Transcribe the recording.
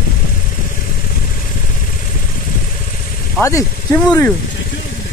Hadi kim vuruyor?